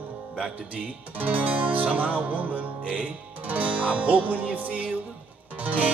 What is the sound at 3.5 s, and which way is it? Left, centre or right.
Music, right.